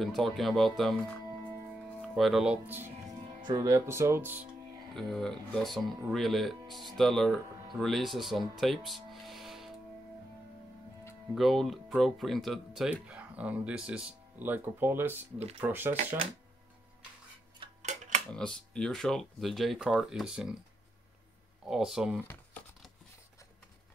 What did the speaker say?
Been talking about them quite a lot through the episodes. Does some really stellar releases on tapes. Gold pro printed tape, and this is Lycopolis, the Procession. And as usual, the J card is in awesome.